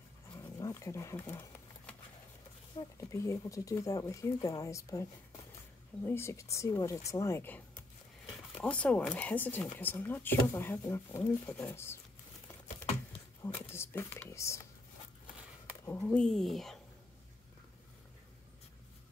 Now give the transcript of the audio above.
And I'm not going to have a, not going to be able to do that with you guys, but at least you can see what it's like. Also, I'm hesitant because I'm not sure if I have enough room for this. Look at this big piece. Wee.